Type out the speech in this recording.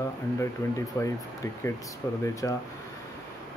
Under 25 cricket स्पर्धेच्या.